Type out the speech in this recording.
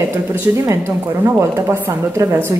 Il procedimento ancora una volta passando attraverso.